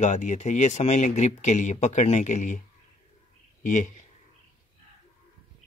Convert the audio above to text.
लगा दिए थे, ये समझ लें ग्रिप के लिए, पकड़ने के लिए ये।